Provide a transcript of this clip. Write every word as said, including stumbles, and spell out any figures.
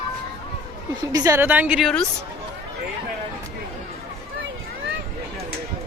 Biz aradan giriyoruz.